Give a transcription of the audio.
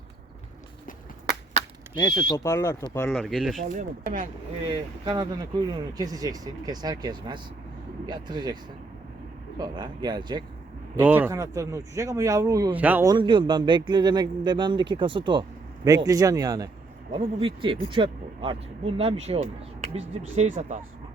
Neyse toparlar toparlar gelir. Toparlayamadım. Hemen kanadını kuyruğunu keseceksin. Keser kesmez yatıracaksın. Sonra gelecek. Doğru. Erkek kanatlarını uçacak ama yavru oyunu. Ya onu diyorum ben, bekle demek dememdeki kasıt o. Bekleyeceksin yani. Ama bu bitti. Bu çöp bu artık. Bundan bir şey olmaz. Biz de bir seyis hatası.